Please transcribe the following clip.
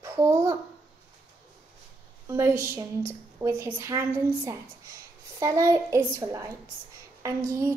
Paul motioned with his hand and said, "Fellow Israelites, and you